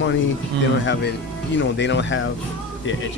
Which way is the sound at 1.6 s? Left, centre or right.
Left.